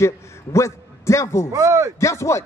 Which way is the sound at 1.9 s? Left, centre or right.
Left.